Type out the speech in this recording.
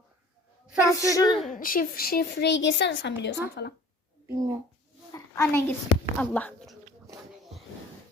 Sansürlü. Şu şifreyi girsene sen biliyorsan falan. Bilmiyorum. Annen girsin. Allah.